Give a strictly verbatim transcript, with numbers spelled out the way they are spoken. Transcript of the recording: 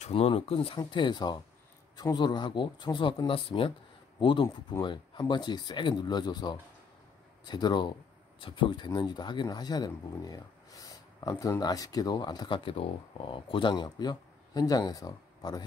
전원을 끈 상태에서 청소를 하고, 청소가 끝났으면 모든 부품을 한 번씩 세게 눌러줘서 제대로 접촉이 됐는지도 확인을 하셔야 되는 부분이에요. 아무튼 아쉽게도 안타깝게도 어, 고장이었고요. 현장에서 바로.